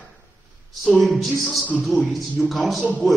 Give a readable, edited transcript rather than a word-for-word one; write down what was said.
So if Jesus could do it, you can also go.